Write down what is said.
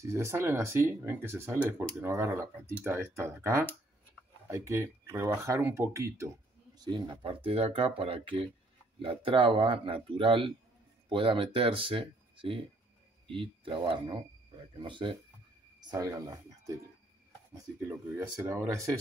Si se salen así, ven que se sale, es porque no agarra la patita esta de acá. Hay que rebajar un poquito, ¿sí? En la parte de acá para que la traba natural pueda meterse, ¿sí? Y trabar, ¿no? Para que no se salgan las teclas. Así que lo que voy a hacer ahora es eso.